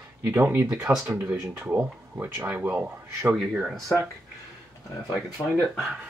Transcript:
You don't need the custom division tool, which I will show you here in a sec, if I can find it.